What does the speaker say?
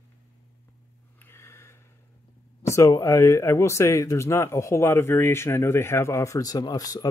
So I will say there's not a whole lot of variation. I know they have offered some